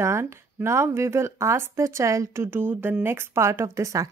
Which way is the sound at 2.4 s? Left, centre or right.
Right.